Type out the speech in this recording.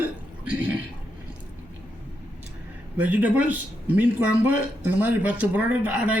Vegetables, மீன் குழம்பு, இந்த மாதிரி 10 ப்ராடக்ட் ஆட்.